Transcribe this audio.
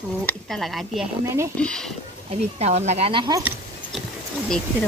तो इतना लगा दिया है मैंने, अभी इतना और लगाना है, तो देखते रहो।